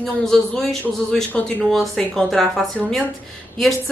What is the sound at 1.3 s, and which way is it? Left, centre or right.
Speech, left.